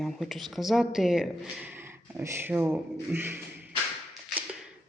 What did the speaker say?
Я вам хочу сказати, що.